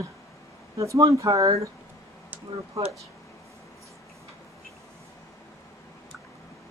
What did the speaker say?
That's one card. We're going to put